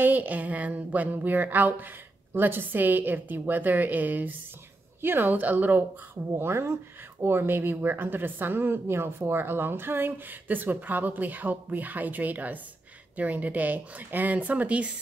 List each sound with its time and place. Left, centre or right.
0.0 s a woman's voice: right
6.3 s a woman's voice: right; by 14.9 s centre